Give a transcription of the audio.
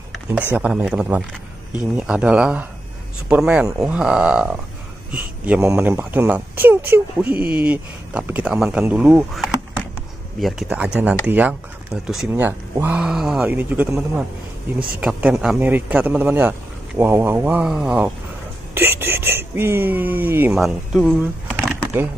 Ini siapa namanya teman-teman? Ini adalah Superman. Wow. Ih, dia mau menembak teman. Ciu ciu. Wih. Tapi kita amankan dulu, biar kita aja nanti yang meletusinnya. Wah, ini juga teman-teman. Ini si Kapten Amerika teman-teman ya. Wow, wow, wow. Tush, tush, tush. Wih, mantul. Oke.